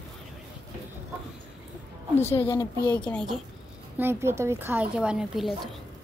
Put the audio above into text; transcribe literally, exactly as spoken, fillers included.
दूसरे जने पिए कि नहीं के नहीं पिए तभी खाए के बाद में पी लेते।